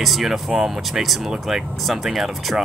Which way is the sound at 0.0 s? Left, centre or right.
Centre.